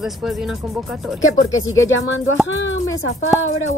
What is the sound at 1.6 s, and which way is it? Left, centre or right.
Speech, left.